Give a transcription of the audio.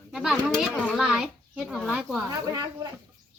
ในบ้านเฮาเฮ็ดออกหลายเฮ็ดออกหลายกว่า ไปหากูได้